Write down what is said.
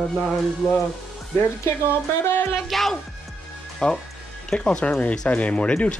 Niners love. There's a kickoff, baby. Let's go. Oh, kickoffs aren't really exciting anymore. They do.